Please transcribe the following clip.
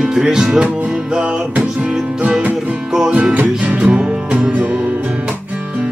Треснула, да, той рукой без.